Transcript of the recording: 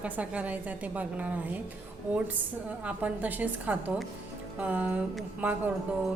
कसा करायचा ते बघणार आहे. ओट्स आपण तसेच खातो, उपमा करतो.